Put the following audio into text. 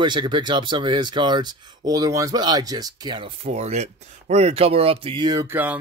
Wish I could pick up some of his cards, older ones, but I just can't afford it. We're going to cover up the Yukon.